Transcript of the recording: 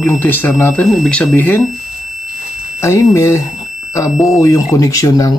Yung tester natin, ibig sabihin ay may buo yung connection ng